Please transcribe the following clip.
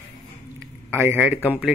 I had completed.